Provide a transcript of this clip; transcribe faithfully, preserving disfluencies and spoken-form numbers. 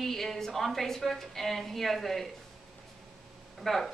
He is on Facebook and he has a about.